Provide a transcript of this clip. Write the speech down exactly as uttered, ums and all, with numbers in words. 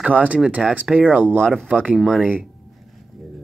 Costing the taxpayer a lot of fucking money.